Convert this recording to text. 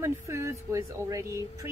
Foods with already